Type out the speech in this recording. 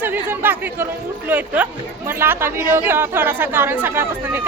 सगळेजण भाकरी करून उठलोय तर म्हणलं आता व्हिडिओ घ्यावा थोडासा, कारण सकाळपासून मी.